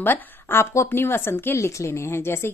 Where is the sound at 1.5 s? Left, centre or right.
Left.